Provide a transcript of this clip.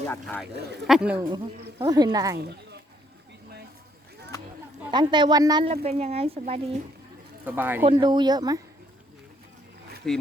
ญาตถ่ายเด้อ หนูโอ้ยนาย ตั้งแต่วันนั้นแล้วเป็นยังไงสบายดี สบาย คนดูเยอะไหม